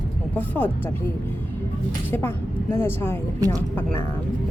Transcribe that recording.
หลวงพ่อสดจ้ะพี่ ใช่ปะน่าจะใช่นะพี่เนาะปากน้ำ